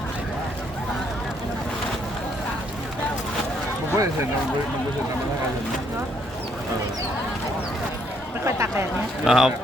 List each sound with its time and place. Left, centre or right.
3.9 s speech: right
8.4 s speech: right
9.2 s speech: centre